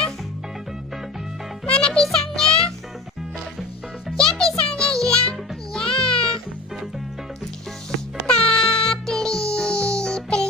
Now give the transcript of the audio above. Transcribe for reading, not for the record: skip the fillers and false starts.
Mana pisangnya? Ya, pisangnya hilang. Ya. Kita beli.